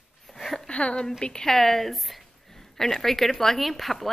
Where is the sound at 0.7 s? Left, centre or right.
Left.